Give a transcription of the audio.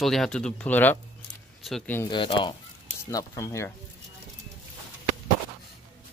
All you have to do, pull it up so you can get all snap from here.